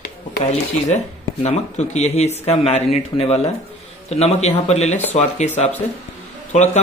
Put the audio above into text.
वो पहली चीज़ है नमक, क्योंकि यही इसका मैरिनेट होने वाला है। तो नमक यहाँ पर ले लें स्वाद के हिसाब से, थोड़ा कम।